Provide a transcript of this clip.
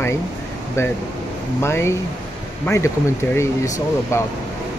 But my documentary is all about